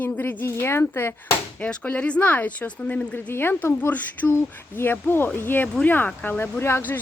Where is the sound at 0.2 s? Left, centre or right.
Left.